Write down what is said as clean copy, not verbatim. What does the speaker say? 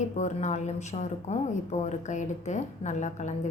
இப்போ ஒரு 4 நிமிஷம் இருக்கும். இப்போ ஒரு கை எடுத்து நல்லா கலந்து.